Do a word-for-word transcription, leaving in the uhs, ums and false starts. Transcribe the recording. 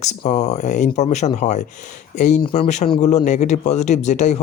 Information হয়, এই ইনফরমেশানগুলো negative positive যেটাই।